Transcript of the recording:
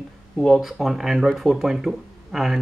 Works on Android 4.2 and